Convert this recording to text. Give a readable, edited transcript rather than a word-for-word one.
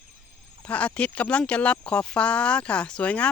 พระอาทิตย์กำลังจะลับขอบฟ้าค่ะ สวยงาม